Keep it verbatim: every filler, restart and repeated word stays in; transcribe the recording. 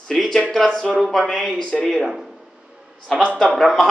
శ్రీచక్ర స్వరూపమే ఈ శరీరం. సమస్త బ్రహ్మ.